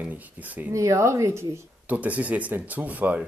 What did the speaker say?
Nicht gesehen. Ja, wirklich. Du, das ist jetzt ein Zufall.